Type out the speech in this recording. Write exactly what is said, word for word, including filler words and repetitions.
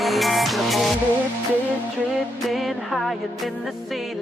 Lifted, drifting higher than the ceiling.